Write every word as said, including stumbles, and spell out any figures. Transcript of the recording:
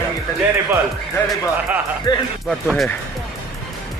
जय नेपाल, जय नेपाल। बात तो है।